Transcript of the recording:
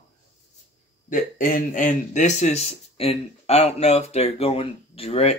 And this is, and I don't know if they're going direct.